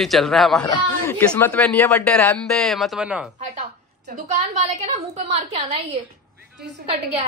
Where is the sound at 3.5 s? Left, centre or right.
Centre.